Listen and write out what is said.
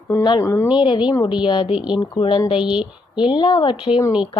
உன்னால் முன்னேறவே முடியாது. என் குழந்தையே, எல்லாவற்றையும் நீ.